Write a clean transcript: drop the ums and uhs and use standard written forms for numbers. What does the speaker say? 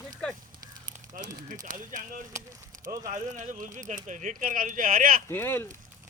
कालूच्या अंगावर. हो, कालू नाही भूल बी धरतोय. रेट कर कालूच्या. अरे. तेल.